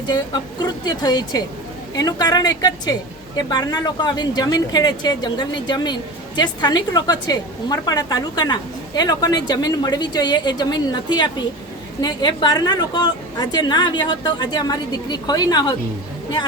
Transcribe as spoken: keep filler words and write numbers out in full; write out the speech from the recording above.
જે અપકૃત્ય થઈ છે એનું કારણ એક જ છે કે બહારના લોકો આવીને જમીન ખેડે છે, જંગલની જમીન. જે સ્થાનિક લોકો છે ઉમરપાડા તાલુકાના, એ લોકોને જમીન મળવી જોઈએ, એ જમીન નથી આપી ને એ બહારના લોકો આજે ના આવ્યા હોત તો આજે અમારી દીકરી ખોઈ ના હોત ને.